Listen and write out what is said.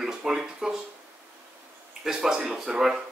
Los políticos es fácil observar.